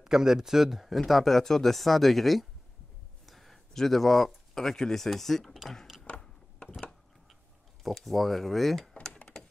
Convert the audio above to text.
Comme d'habitude, une température de 100 degrés. Je vais devoir reculer ça ici pour pouvoir arriver.